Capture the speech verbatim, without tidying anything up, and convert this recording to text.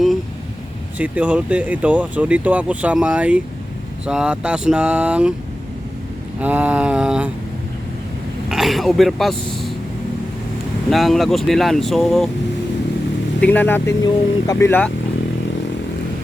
City Hall ito. So dito ako sa may sa taas ng ah, overpass ng Lagusnilad. So tingnan natin yung kabila.